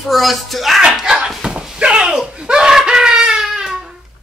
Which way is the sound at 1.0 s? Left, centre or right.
Centre.